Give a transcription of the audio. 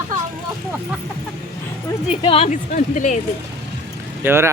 ఉద్యోగం లేదు. ఎవరు?